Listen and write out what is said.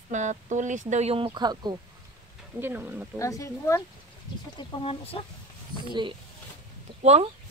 Matulis daw yung mukha ko. Hindi naman matulis. Si Juan. Isa kay pangan usa. Si Pukwang?